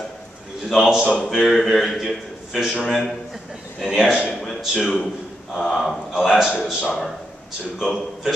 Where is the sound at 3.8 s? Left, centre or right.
Centre.